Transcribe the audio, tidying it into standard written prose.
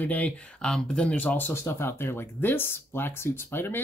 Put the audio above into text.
Day. But then there's also stuff out there like this, Black Suit Spider-Man.